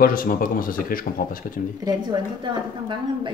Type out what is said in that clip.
Je sais même pas comment ça s'écrit, je comprends pas ce que tu me dis. Đến xuống tôi thằng bắn.